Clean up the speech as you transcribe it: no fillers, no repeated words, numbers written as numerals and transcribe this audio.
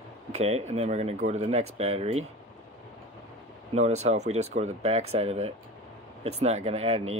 Okay, and then we're going to go to the next battery. Notice how if we just go to the back side of it, it's not going to add any.